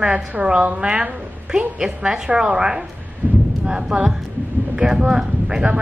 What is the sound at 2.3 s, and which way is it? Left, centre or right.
Speech, right.